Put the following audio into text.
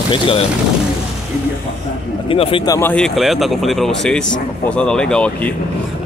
Frente, galera. Aqui na frente tá a Marie Claire, tá? Como falei pra vocês, uma pousada legal aqui.